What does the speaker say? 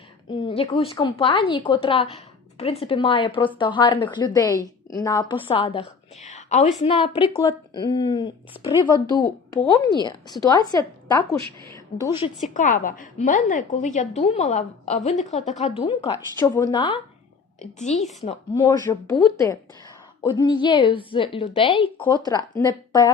Якоїсь компанії, котра, в принципі, має просто гарних людей на посадах. А ось, наприклад, з приводу Помні ситуація також дуже цікава. В мене, коли я думала, виникла така думка, що вона дійсно може бути однією з людей, котра не